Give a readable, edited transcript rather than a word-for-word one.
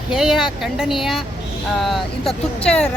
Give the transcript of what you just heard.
ಹೇಯ, ಖಂಡನೀಯ. ಇಂಥ ತುಚ್ಛ.